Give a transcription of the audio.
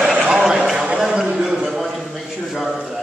All right, now what I'm going to do is I want you to make sure, Doctor, that I